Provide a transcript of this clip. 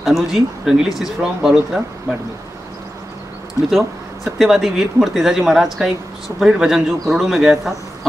Anuji Rangili is from Balotra Barmer. मित्रों, सत्यवादी वीर कुंवर तेजाजी महाराज का एक सुपरहिट भजन जो करोड़ों में गया था।